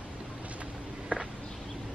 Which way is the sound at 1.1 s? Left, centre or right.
Right.